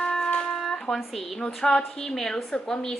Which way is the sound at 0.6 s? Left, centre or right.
Centre.